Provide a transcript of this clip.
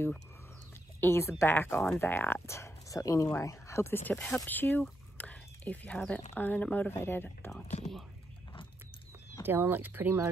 Ease back on that. So anyway, hope this tip helps you if you have an unmotivated donkey. Dylan looks pretty motivated.